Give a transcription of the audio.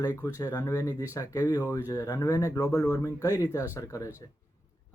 લખ્યું છે, રનવેની દિશા કેવી હોવી જોઈએ, રનવેને ગ્લોબલ વોર્મિંગ કઈ રીતે અસર કરે છે.